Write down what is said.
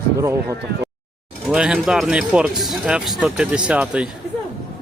Здорового такого. Легендарний Ford F-150.